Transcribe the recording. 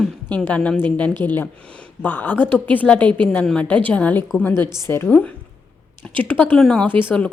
ఇంకా అన్నం తినడానికి వెళ్ళాం. బాగా తొక్కిసలాట అయిపోయిందనమాట. జనాలు ఎక్కువ మంది వచ్చేసారు. చుట్టుపక్కల ఉన్న ఆఫీస్ వాళ్ళు.